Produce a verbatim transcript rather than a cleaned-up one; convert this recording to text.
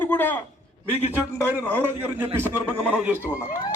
కూడా మీకు ఇచ్చేటువంటి ఆయన రామరాజు గారు అని చెప్పి సందర్భంగా మనం చేస్తూ ఉన్నాం.